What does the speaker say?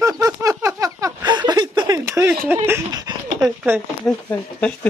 痛い痛い痛い痛い痛い痛い痛い。